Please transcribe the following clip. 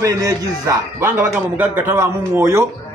Eneegizza, kubanga bagamba omugagga tabaamu mwoyo.